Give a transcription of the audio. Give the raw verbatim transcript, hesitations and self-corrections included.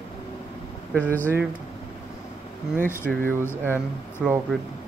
It received mixed reviews and flopped.